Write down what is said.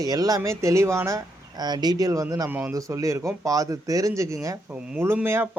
எல்லாமே தெளிவான டீட்டெயில் வந்து நம்ம வந்து சொல்லியிருக்கோம். பார்த்து தெரிஞ்சுக்குங்க. ஸோ முழுமையாக.